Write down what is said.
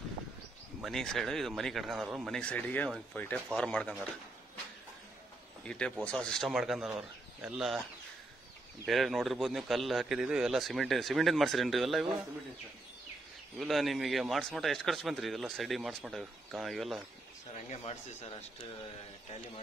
ಮನೆ ಸೈಡ್ ಇದು ಮನೆ ಕಟ್ಕೊಂಡಾರ, ಮನೆ ಸೈಡಿಗೆ ಈ ಟೈಪ್ ಫಾರ್ಮ್ ಮಾಡ್ಕೊಂಡಾರ. ಈ ಟೈಪ್ ಹೊಸ ಸಿಸ್ಟಮ್ ಮಾಡ್ಕೊಂಡಾರ ಅವ್ರು. ಎಲ್ಲ ಬೇರೆ ನೋಡಿರ್ಬೋದು ನೀವು, ಕಲ್ಲು ಹಾಕಿದ್ದು ಎಲ್ಲ ಸಿಮೆಂಟಿಂದ ಮಾಡ್ಸಿರೇನ್ರಿ ಇವೆಲ್ಲ? ಇವು ಇವೆಲ್ಲ ನಿಮಗೆ ಮಾಡಿಸ್ಮಟ ಎಷ್ಟು ಖರ್ಚು ಬಂತ್ರಿ ಇದೆಲ್ಲ ಸೈಡಿಗೆ ಮಾಡಿಸ್ಮಟ ಇವೆಲ್ಲ? ಸರ್ ಹಂಗೆ ಮಾಡಿಸಿ ಸರ್, ಅಷ್ಟು ಟ್ಯಾಲಿ.